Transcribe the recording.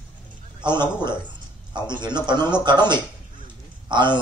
அவங்க நம்பக்கூடாது. அவங்களுக்கு என்ன பண்ணணுமோ கடமை.